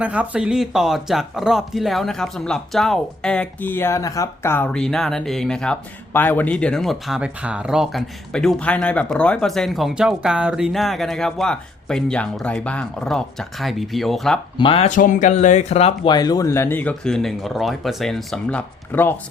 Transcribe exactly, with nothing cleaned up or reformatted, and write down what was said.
นะครับซีรีส์ต่อจากรอบที่แล้วนะครับสำหรับเจ้า Air Gear นะครับการีนานั่นเองนะครับไปวันนี้เดี๋ยวน้องหนวดพาไปผ่ารอกกัน ไปดูภายในแบบ ร้อยเปอร์เซ็นต์ของเจ้าการีนากันนะครับว่าเป็นอย่างไรบ้างรอกจากค่าย บี พี โอ ครับ มาชมกันเลยครับวัยรุ่นและนี่ก็คือ หนึ่งร้อยเปอร์เซ็นต์สำหรับรอก